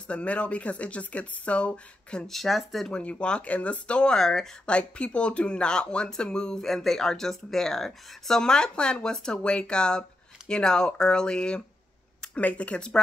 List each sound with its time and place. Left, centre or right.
0.1 s speech: left
2.2 s speech: centre
2.9 s speech: left
12.4 s speech: left